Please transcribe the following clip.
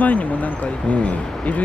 前にもなんかいる。